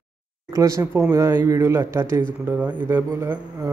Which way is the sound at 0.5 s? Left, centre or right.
Centre.